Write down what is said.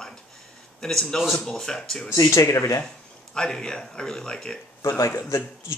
And it's a noticeable effect too. So you take it every day? I do, yeah. I really like it. But like you